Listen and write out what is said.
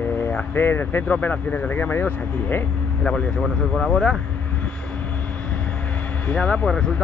Hacer el centro de operaciones de Alegría Marineros aquí, ¿eh? En la Bolivia. Bueno, eso es Bora Bora. Y nada, pues resulta.